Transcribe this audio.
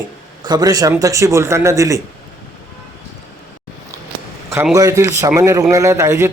खबरे शामतकशी बोलताना दिली. खामगाव येथील सामान्य रुग्णालयात आयोजित.